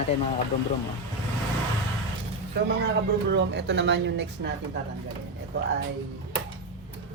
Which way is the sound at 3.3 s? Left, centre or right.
Right.